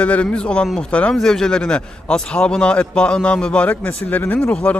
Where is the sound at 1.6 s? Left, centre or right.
Left.